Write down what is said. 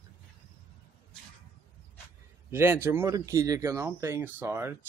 Gente, uma orquídea que eu não tenho sorte.